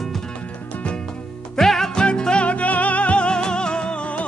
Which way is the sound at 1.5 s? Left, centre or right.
Centre.